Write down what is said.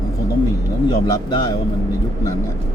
มันคงต้องมีต้องยอมรับได้ว่ามันในยุคนั้นเนี่ย